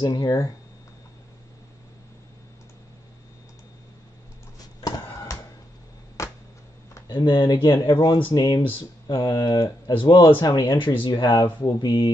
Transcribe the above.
In here. And then again, everyone's names, as well as how many entries you have, will be